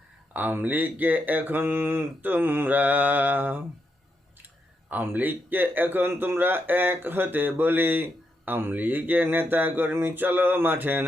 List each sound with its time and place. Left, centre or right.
0.3 s speech: right
4.9 s a man's voice: right